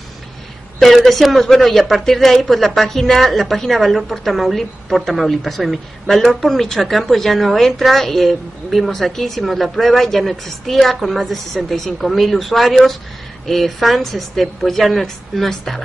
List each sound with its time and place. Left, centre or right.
0.7 s a woman's voice: centre